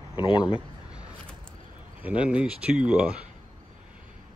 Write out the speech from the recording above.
An ornament. And then these two